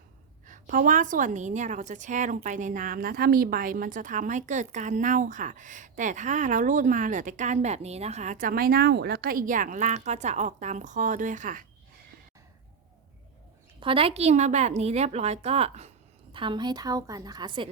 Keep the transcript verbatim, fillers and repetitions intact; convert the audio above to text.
เพราะว่าส่วนนี้เนี่ยเราจะแช่ลงไปในน้ำนะ ถ้ามีใบมันจะทำให้เกิดการเน่าค่ะ แต่ถ้าเรารูดมาเหลือแต่ก้านแบบนี้นะคะ จะไม่เน่า แล้วก็อีกอย่างรากก็จะออกตามข้อด้วยค่ะ พอได้กิ่งมาแบบนี้เรียบร้อยก็ ทำให้เท่ากันนะคะ เสร็จ